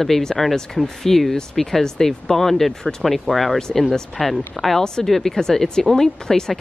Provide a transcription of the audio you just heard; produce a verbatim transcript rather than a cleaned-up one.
The babies aren't as confused because they've bonded for twenty-four hours in this pen. I also do it because it's the only place I